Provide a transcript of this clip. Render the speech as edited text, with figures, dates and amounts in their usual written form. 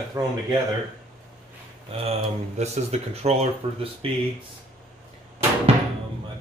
Thrown together. This is the controller for the speeds. I